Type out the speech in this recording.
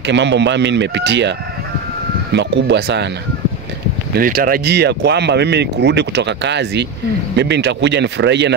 Mambo ambayo mimi nimepitia makubwa sana. Nilitarajia kwamba mimi kurudi kutoka kazi, maybe nitakuja nifurahie na.